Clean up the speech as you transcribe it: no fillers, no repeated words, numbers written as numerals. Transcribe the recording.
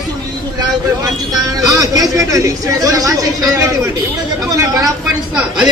Case పెట్టండి, police station complaint ఇవ్వండి. బరాబర్ ఇస్తా. అదే.